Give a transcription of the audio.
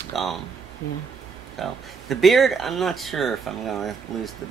Gone. Yeah. So the beard, I'm not sure if I'm going to lose the